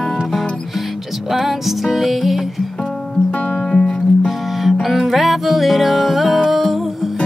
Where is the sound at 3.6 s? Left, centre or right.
Centre.